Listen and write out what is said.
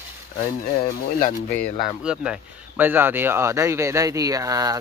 Đấy, mỗi lần về làm ướp này. Bây giờ thì ở đây về đây thì.